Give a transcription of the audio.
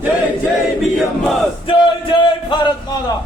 Jai Jai BMS. Jai Jai Bharat Mata.